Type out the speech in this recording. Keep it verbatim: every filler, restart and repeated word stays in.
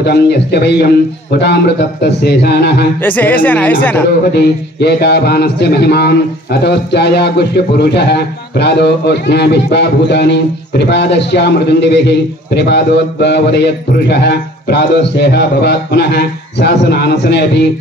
యస్య వయ్యం ఉతామృతప్తస్యేశానః ఏతాపానస్య మహిమాం అతోశ్చాయాగుష్య పురుషః ప్రాదోష్ణా విశ్వాభూతాని త్రిపాదస్యామృతం దివిః త్రిపాదోద్భవదయత్ పురుషః ప్రాదోస్యేహ భవాత్ పునః శాసనానసనేపి.